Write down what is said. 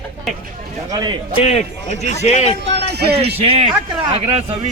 एक, 25, 1, 25, 1, 11, 26.